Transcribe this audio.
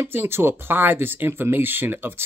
Attempting to apply this information of